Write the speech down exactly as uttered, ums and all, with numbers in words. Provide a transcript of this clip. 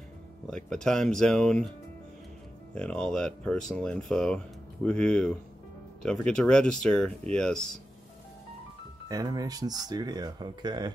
Like my time zone and all that personal info. Woohoo. Don't forget to register. Yes. Animation Studio, okay.